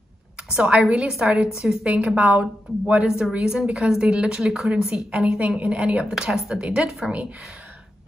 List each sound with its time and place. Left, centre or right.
0.5 s a woman's voice: right
1.1 s a woman's voice: centre
1.9 s a woman's voice: right
3.1 s a woman's voice: centre